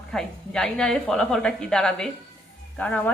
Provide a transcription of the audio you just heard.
খাই, জানি না এর ফলাফলটা কি দাঁড়াবে, কারণ আমার।